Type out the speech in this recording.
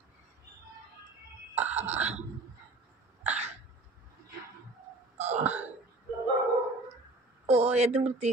ഓ, എന്ത് വൃത്തി.